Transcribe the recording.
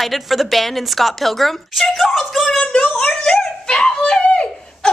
Excited for the band and Scott Pilgrim. She-Girl's going on No Ordinary Family!